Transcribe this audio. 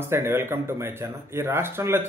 నమస్తే అండి, welcome to my channel. ఈ రాష్ట్రంలో